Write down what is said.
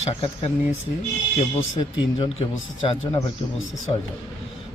সাক্ষাৎকার নিয়েছি, কেউ বলছে 3 জন, কেউ বলছে 4 জন, আবার কেউ বলছে 6 জন।